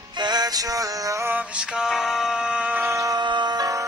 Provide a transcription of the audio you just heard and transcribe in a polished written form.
That your love is gone.